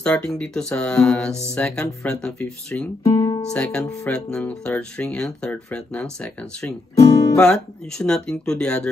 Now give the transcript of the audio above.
Starting dito sa second fret ng fifth string, second fret ng third string, and third fret ng second string. But you should not include the other.